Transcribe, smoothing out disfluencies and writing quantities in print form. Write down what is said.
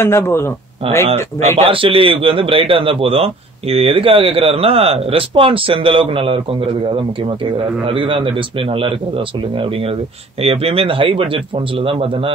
இருந்தா போதும். பார்ஷியலி வந்து பிரைட்டா இருந்தா போதும். இது எதுக்காக கேக்குறாருன்னா ரெஸ்பான்ஸ் எந்த அளவுக்கு நல்லா இருக்குங்கிறதுக்காக தான் முக்கியமா கேக்குறாரு. அதுக்கு தான் அந்த டிஸ்பிளே நல்லா இருக்கிறதா சொல்லுங்க அப்படிங்கிறது. எப்பயுமே இந்த ஹை பட்ஜெட் போன்ஸ்ல தான் பார்த்தோன்னா.